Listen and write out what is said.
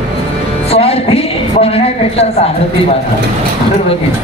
स्वार्थी बनण्यापेक्षा सारथी बना, बरोबर की नाही?